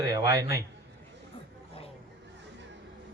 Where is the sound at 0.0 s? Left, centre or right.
Centre.